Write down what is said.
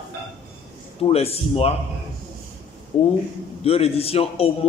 Tous les 6 mois ou deux redditions au moins.